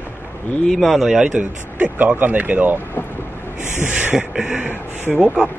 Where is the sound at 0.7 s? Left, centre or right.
Centre.